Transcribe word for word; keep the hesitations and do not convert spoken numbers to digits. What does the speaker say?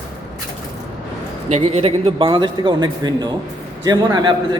এটা কিন্তু বাংলাদেশ থেকে অনেক ভিন্ন। যেমন আমি আপনাদের।